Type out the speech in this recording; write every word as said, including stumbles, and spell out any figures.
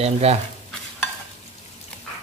Đem ra.